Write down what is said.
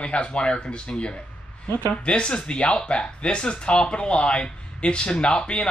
Only has one air conditioning unit. Okay. This is the Outback. This is top of the line. It should not be an